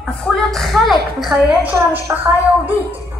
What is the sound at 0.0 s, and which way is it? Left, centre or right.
A woman's voice, centre.